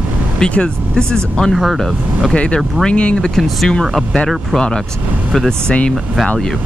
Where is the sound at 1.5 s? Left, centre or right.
Centre.